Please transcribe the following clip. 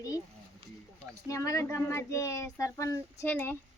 ને અમારા ગામમાં જે સરપંચ છે ને.